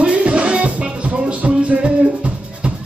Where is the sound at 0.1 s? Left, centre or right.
Right.